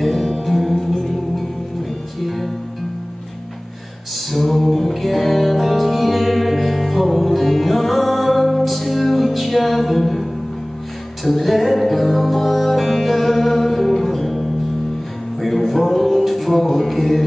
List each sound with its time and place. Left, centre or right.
0.0 s music: centre
4.3 s music: centre
11.2 s music: centre